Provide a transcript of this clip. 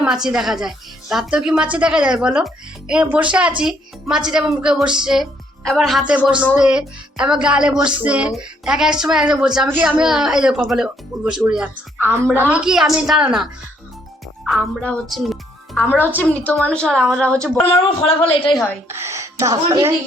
মাছি দেখা যায়, রাত্রেও কি মাছি দেখা যায় বলো? এ বসে আছি, মাছিটা আমার মুখে বসছে, আবার হাতে বসছে, আবার গালে বসছে, এক এক সময় এক বসছে। আমি এই যে কপালে বসে উড়ে যাচ্ছে। আমি দাঁড়া না। আমরা হচ্ছে মৃত মানুষ আর আমরা হচ্ছে মারবো, ফলাফল এটাই হয়। তারপরে?